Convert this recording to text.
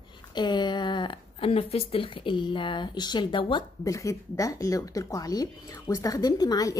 أنا نفذت الشال دوت بالخيط ده اللي قلت لكم عليه، واستخدمت معاه.